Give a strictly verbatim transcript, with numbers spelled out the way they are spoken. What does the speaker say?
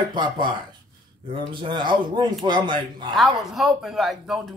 Popeyes. You know what I'm saying? I was rooting for it. I'm like, nah. I was hoping, like, don't do.